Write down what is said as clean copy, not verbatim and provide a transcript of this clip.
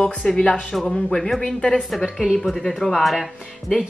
Box vi lascio comunque il mio Pinterest, perché lì potete trovare degli